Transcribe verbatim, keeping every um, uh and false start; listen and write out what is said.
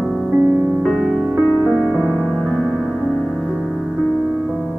(no speech)